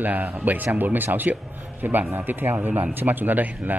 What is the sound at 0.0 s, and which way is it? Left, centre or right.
Speech, right.